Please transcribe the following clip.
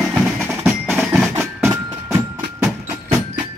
(no speech)